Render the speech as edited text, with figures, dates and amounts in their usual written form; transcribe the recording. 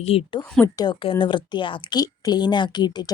ഇട്ടു, മുറ്റമൊക്കെ ഒന്ന് വൃത്തിയാക്കി ക്ലീനാക്കി ഇട്ടിട്ടുണ്ട്.